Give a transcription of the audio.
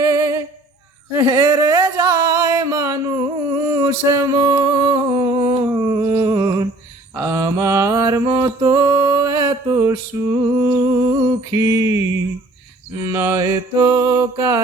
হেরে যায় মানুষ এমন, আমার মতো এত সুখী নয় তো।